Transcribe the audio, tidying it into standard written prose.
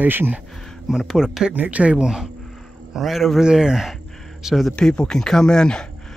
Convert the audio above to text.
I'm going to put a picnic table right over there so that people can come in.